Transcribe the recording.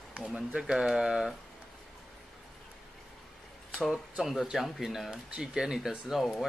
我们这个抽中的奖品呢，寄给你的时候，我会。